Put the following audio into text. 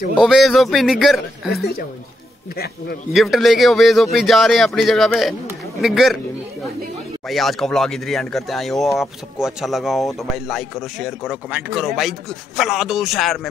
ओवेज OP निग्गर gift लेके ओवेज OP जा रहे हैं अपनी जगह पे निग्गर। भाई आज का व्लॉग इधर ही एंड करते हैं। I hope आप सबको अच्छा लगा हो तो भाई लाइक करो, शेयर करो, कमेंट करो, भाई फैला दो शहर में।